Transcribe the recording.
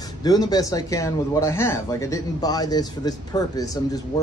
Doing the best I can with what I have. Like, I didn't buy this for this purpose. I'm just